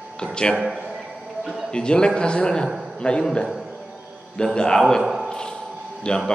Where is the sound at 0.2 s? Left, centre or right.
Centre.